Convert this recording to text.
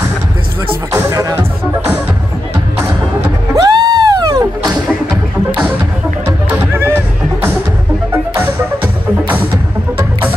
This looks fucking badass. Woo!